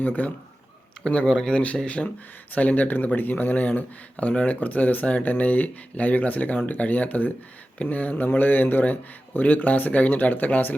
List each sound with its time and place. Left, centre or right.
0.0 s speech: left
1.0 s speech: left